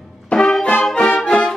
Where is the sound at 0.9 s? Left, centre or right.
Left.